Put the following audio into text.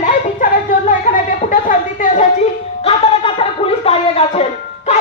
ন্যায় বিচারের জন্য এখানে ডেপুটেশন দিতে এসেছি। কাতারে কাতারে পুলিশ দাঁড়িয়ে গেছেন।